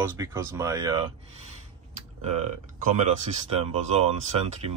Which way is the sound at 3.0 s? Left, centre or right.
Right.